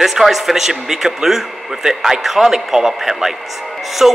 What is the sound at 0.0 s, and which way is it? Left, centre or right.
A man's voice, centre.